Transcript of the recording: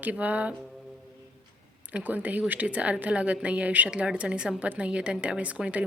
किंवा कोणत्याही गोष्टीचा अर्थ लागत नाही आहे, आयुष्यातल्या अडचणी संपत नाही आहेत आणि त्यावेळेस कोणीतरी.